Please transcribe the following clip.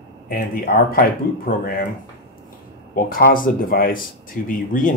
And the RpiBoot program will cause the device to be